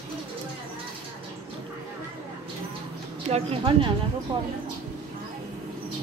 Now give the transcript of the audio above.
เรากินข้าวเหนียวนะทุกคน